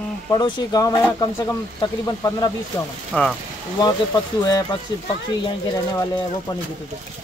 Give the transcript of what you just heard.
पड़ोसी गांव है, कम से कम तकरीबन 15-20 गांव है। हाँ। वहाँ के पशु है, पक्षी यहीं के रहने वाले हैं, वो पानी पीते थे।